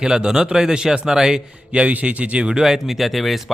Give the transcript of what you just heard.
धनत्रयोदशी असणार आहे. याविषयीचे जे व्हिडिओ आहेत मी त्या त्यावेळेस.